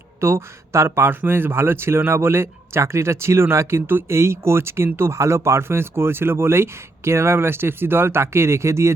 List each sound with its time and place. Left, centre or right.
0.2 s speech: right